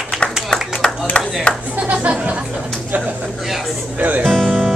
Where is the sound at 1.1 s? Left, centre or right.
Left.